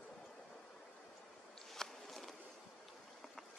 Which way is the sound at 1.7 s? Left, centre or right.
Centre.